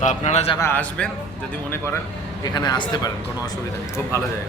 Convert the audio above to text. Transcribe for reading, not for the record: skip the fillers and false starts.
তো আপনারা যারা আসবেন, যদি মনে করেন এখানে আসতে পারেন, কোনো অসুবিধা নেই, খুব ভালো জায়গা।